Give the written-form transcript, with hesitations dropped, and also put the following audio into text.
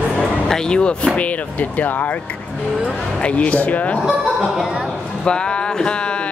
Are you afraid of the dark? Are you sure? Bye.